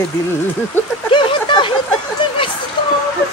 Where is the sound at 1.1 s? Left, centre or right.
Centre.